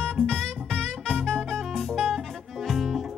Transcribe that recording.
(no speech)